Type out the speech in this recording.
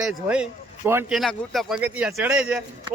જોઈ કોણ કેના ગુપ્ત પગથિયા ચડે છે.